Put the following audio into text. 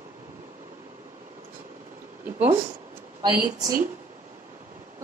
இப்போ பயிற்சி.